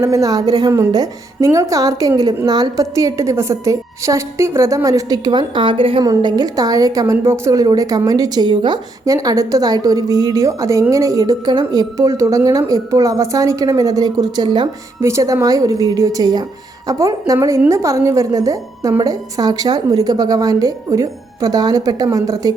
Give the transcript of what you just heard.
എന്ന ആഗ്രഹമുണ്ട്. നിങ്ങൾക്ക് ആർക്കെങ്കിലും 48 ദിവസത്തെ ഷഷ്ഠി വ്രതം അനുഷ്ഠിക്കുവാൻ ആഗ്രഹമുണ്ടെങ്കിൽ താഴെ കമൻറ്റ് ബോക്സുകളിലൂടെ കമൻറ്റ് ചെയ്യുക. ഞാൻ അടുത്തതായിട്ട് ഒരു വീഡിയോ അതെങ്ങനെ എടുക്കണം, എപ്പോൾ തുടങ്ങണം, എപ്പോൾ അവസാനിക്കണം എന്നതിനെക്കുറിച്ചെല്ലാം വിശദമായി ഒരു വീഡിയോ ചെയ്യാം. അപ്പോൾ നമ്മൾ ഇന്ന് പറഞ്ഞു വരുന്നത് നമ്മുടെ സാക്ഷാൽ മുരുക ഭഗവാന്റെ ഒരു പ്രധാനപ്പെട്ട മന്ത്രത്തെ.